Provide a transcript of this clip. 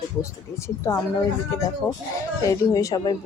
বসতে দিয়েছি। তো আমরা ওইদিকে দেখো রেডি হয়ে সবাই।